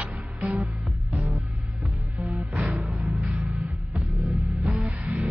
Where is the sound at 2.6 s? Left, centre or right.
Centre.